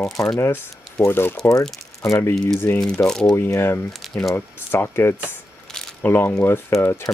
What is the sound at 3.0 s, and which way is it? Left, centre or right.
Speech, centre.